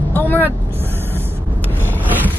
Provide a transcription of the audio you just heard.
Oh my god.